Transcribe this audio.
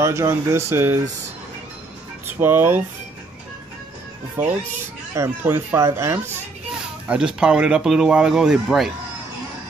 Charge on this is 12 volts and 0.5 amps. I just powered it up a little while ago. They're bright.